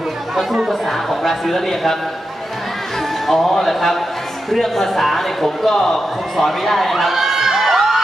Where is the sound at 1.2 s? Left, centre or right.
Centre.